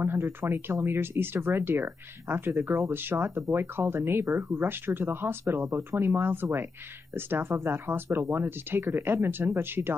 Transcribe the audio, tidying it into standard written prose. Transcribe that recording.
120 kilometers east of Red Deer. After the girl was shot, the boy called a neighbor who rushed her to the hospital about 20 miles away. The staff of that hospital wanted to take her to Edmonton, but she died.